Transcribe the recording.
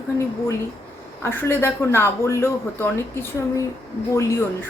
একটুখানি বলি। আসলে দেখো, না বললেও হতো, অনেক কিছু আমি বলিও নি।